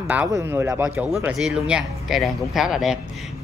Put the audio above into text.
Bảo với mọi người là bo chủ rất là zin luôn nha. Cây đàn cũng khá là đẹp.